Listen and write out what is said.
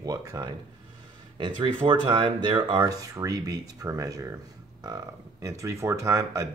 what kind. In 3/4 time, there are 3 beats per measure. In 3/4 time, a